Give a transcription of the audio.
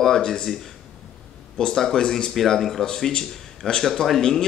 e postar coisas inspiradas em CrossFit, eu acho que a tua linha